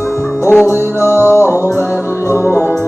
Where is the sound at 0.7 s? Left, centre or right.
Left.